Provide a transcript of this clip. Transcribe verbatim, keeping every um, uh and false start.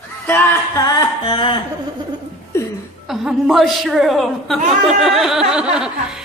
Mushroom.